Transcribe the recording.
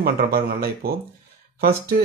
பண்ணுற பாருங்க நல்லா. இப்போது ஃபஸ்ட்டு.